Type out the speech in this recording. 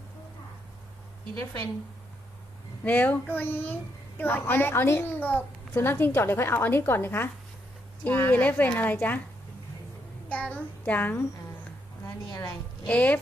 Elephant. เร็ว ตัวนี้ตัว เอานี่ จิ้งจก สุนัขจิ้งจอกเดี๋ยวค่อยเอาอันนี้ก่อนนะคะ E elephant อะไรจ๊ะ ดัง จัง แล้วนี่อะไร F.